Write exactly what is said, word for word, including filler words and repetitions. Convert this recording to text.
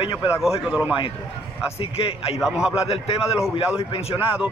Pedagógico de los maestros. Así que ahí vamos a hablar del tema de los jubilados y pensionados.